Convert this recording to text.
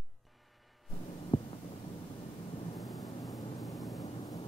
(no speech)